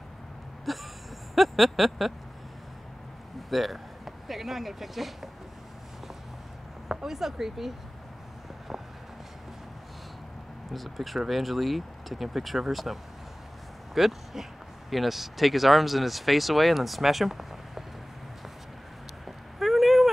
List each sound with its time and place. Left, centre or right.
0.7 s speech: centre
3.4 s speech: centre
6.9 s speech: centre
10.7 s speech: centre
19.2 s a sound: centre